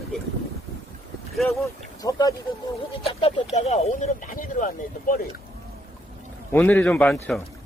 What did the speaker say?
그리고 저까지도 또 흙이 딱딱했다가 오늘은 많이 들어왔네, 또 뻘이. 오늘이 좀 많죠?